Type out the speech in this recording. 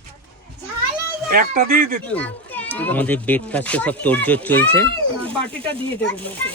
একটা দিয়ে দিত। আমাদের ব্রেকফাস্টে সব তোড়জোড় চলছে। বাটিটা দিয়ে দেবেন।